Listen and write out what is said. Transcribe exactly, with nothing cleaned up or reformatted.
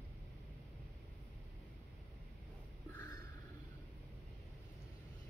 (no speech)